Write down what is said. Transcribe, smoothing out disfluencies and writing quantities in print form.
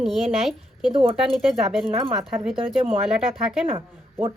নিয়ে নেয়, কিন্তু ওটা নিতে যাবেন না। মাথার ভেতরে যে ময়লাটা থাকে না, ওটা।